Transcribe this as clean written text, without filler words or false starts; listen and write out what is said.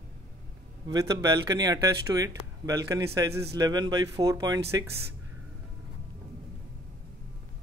with a balcony attached to it. Balcony size is 11 by 4.6.